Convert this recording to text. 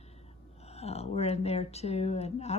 were in there too, and I